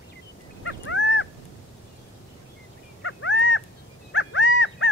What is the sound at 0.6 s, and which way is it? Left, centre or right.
Dog, left.